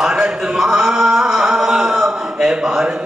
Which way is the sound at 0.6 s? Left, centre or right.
Centre.